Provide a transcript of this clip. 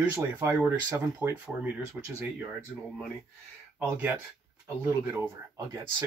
Usually if I order 7.4 meters, which is 8 yards in old money, I'll get a little bit over. I'll get